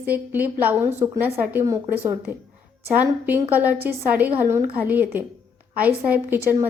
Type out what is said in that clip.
Clip लावून सुकण्यासाठी मोकळे सोडते. छान पिंक कलरची साडी घालून खाली येते. आईसाहेब किचनमध्ये.